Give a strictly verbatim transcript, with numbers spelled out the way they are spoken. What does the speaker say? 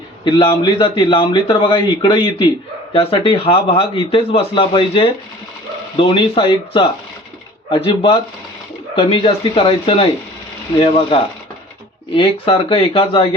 ही लांबली जाती. लांबली तर बघा इकडं येते. त्यासाठी हा भाग इथेच बसला पाहिजे दोन्ही साईडचा, अजिबात कमी जास्ती करायचं नाही. हे बघा, एकसारखं एका जागी.